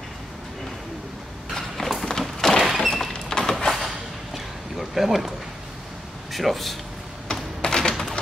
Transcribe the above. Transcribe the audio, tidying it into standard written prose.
이걸 빼버릴 거예요. 필요 없어.